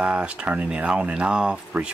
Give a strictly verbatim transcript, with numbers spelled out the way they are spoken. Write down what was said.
Turning it on and off.